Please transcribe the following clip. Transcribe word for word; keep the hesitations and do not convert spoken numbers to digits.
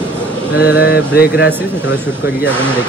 ଯେତେବେଳେ ବ୍ରେକ୍ରେ ଆସିବି, ସେତେବେଳେ ସୁଟ୍ କରିକି ଆପଣଙ୍କୁ।